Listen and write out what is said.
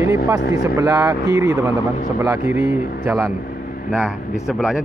Ini pas di sebelah kiri teman-teman, sebelah kiri jalan. Nah, di sebelahnya.